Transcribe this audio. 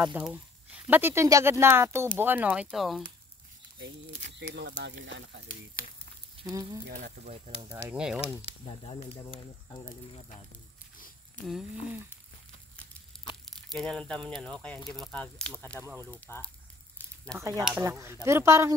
Daw. Ba't ito hindi agad na tubo? Ano, ito? Eh, ito yung mga bagay na nakalo dito. Yung natubo ito ng dahil ngayon, dadami ang damo ngayon, tanggal yung mga bagay. Ganyan ang damo niya, no? Kaya hindi makadamo ang lupa. Nasa Kaya pala. Pero parang